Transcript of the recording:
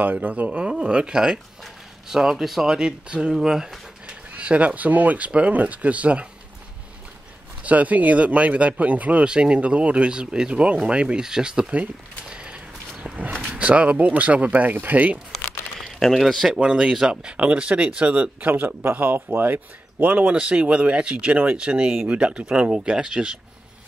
And I thought, oh, okay. So I've decided to set up some more experiments, because so thinking that maybe they're putting fluorescein into the water is wrong. Maybe it's just the peat. So I bought myself a bag of peat, and I'm going to set one of these up. I'm going to set it so that it comes up about halfway. One, I want to see whether it actually generates any reductive flammable gas, just